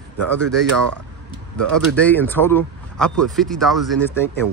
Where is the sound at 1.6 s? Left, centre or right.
Right.